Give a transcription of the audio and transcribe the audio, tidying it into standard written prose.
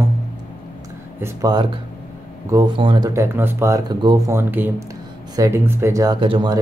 Spark Go phone है तो Tecno Spark Go phone की सेटिंग्स पे जाकर जो हमारे।